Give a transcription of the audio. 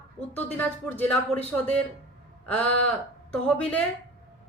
উত্তর দিনাজপুর জেলা পরিষদের তহবিলে।